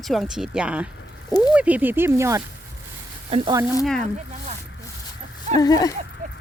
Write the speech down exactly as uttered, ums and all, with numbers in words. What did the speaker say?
ช่วงฉีดยา อุ้ยพี่พี่พิมพ์ยอด อ่อนๆงามๆ